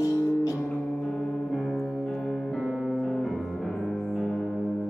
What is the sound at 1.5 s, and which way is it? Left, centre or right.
Music, centre.